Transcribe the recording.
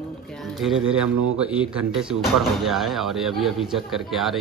धीरे धीरे हम लोगों को 1 घंटे से ऊपर हो गया है और ये अभी अभी जग करके आ रही।